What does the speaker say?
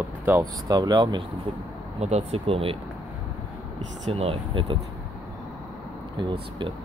Вот вставлял между мотоциклом и стеной этот велосипед.